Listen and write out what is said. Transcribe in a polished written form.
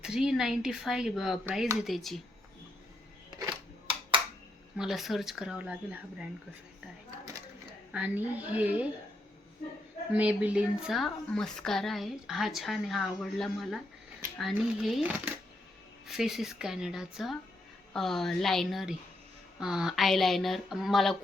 395 price आहे त्याची. मला सर्च करावं लागेल हा ब्रँड कसा आहे काय. आणि हे मेबेलिनचा मस्कारा आहे, हा छान आहे, हा आवडला मला. आणि हे फेसेस कॅनडाचा लायनर आहे, I liner. मला.